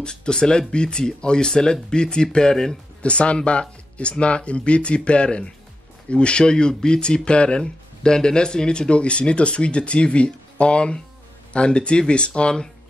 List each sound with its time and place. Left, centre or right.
0.0 s speech: left
3.0 s speech: left